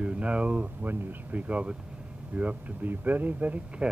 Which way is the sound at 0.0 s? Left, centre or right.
Right.